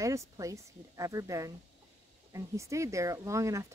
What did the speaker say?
Quietest place he'd ever been, and he stayed there long enough to